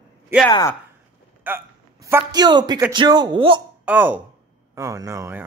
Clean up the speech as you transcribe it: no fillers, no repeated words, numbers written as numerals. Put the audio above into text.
Yeah. Fuck you, Pikachu. What? Oh. Oh no.